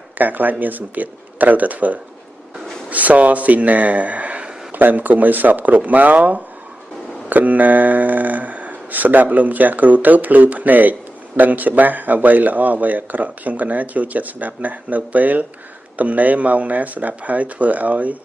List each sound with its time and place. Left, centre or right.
0.2 s speech: right
4.7 s speech: right